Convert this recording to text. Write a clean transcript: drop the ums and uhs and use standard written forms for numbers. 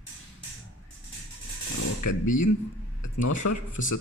هو كاتبين 12 في 16.